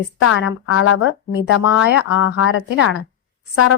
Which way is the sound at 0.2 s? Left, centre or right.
Left.